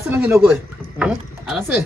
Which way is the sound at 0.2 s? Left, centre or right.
Centre.